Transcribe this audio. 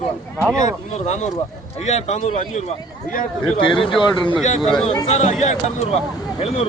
5300, 400 രൂപ, 5400 രൂപ, 500 രൂപ, 5500 தெரிஞ்சோடுன்னு. 5600 സാർ, 5600 രൂപ, 700.